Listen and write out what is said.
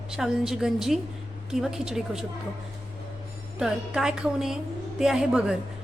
साबुदाण्याची गंजी किंवा खिचडी खाऊ शकतो. तर काय खाऊ नये ते आहे भगर.